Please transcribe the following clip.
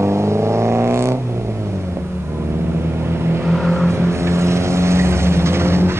(no speech)